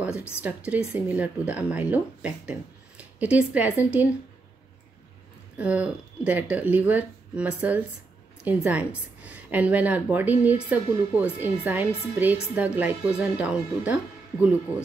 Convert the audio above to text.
Because its structure is similar to the amylopectin. It is present in liver, muscles, enzymes. And when our body needs the glucose, enzymes breaks the glycogen down to the glucose.